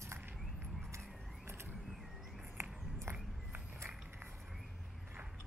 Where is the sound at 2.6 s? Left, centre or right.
Right.